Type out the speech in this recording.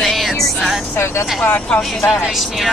So that's why I called you back.